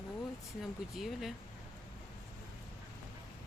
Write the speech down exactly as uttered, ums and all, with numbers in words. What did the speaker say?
Вулиці, на будівлі.